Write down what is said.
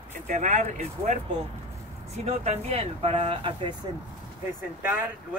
Enterrar el cuerpo, sino también para acrecentar.